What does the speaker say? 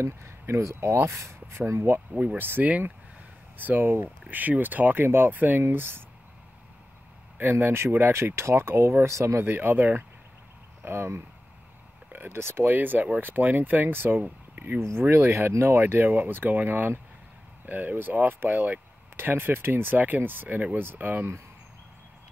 And it was off from what we were seeing. So she was talking about things, and then she would actually talk over some of the other displays that were explaining things. So you really had no idea what was going on. It was off by like 10-15 seconds, and it was